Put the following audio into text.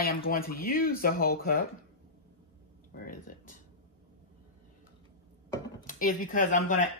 I am going to use the whole cup, where is it? Is because I'm gonna